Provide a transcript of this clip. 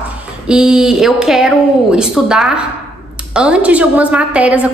E eu quero estudar antes de algumas matérias.